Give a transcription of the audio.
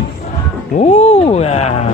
Ooh, yeah.